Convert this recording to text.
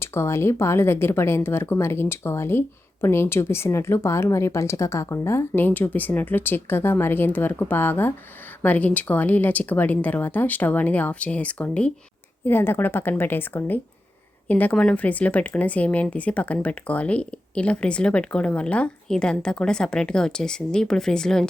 పాలు దగ్గర పడేంత వరకు మరిగించుకోవాలి. ఇప్పుడు నేను చూపిస్తున్నట్లు పాలు మరీ పలచగా కాకుండా నేను చూపిస్తున్నట్లు చిక్కగా మరిగేంత వరకు బాగా మరిగించుకోవాలి. ఇలా చిక్కబడిన తర్వాత స్టవ్ అనేది ఆఫ్ చేసేసుకోండి. ఇదంతా కూడా పక్కన పెట్టేసుకోండి. ఇందాక మనం ఫ్రిడ్జ్లో పెట్టుకున్న సేమియాని తీసి పక్కన పెట్టుకోవాలి. ఇలా ఫ్రిడ్జ్లో పెట్టుకోవడం వల్ల ఇదంతా కూడా సపరేట్గా వచ్చేసింది. ఇప్పుడు ఫ్రిడ్జ్లో.